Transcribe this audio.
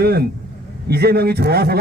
이재명이 좋아서가.